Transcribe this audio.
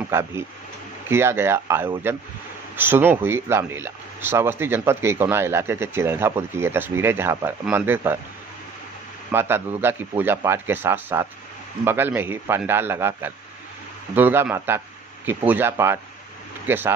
का भी किया गया आयोजन। शुरू हुई रामलीला। श्रावस्ती जनपद के इकौना इलाके के चिरैधापुर की ये तस्वीरें, जहां पर मंदिर पर माता दुर्गा की पूजा पाठ के साथ साथ बगल में ही पंडाल लगाकर दुर्गा माता की पूजा पाठ के साथ।